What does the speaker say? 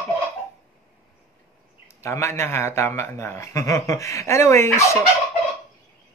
Tama na ha, tama na. Anyway, so.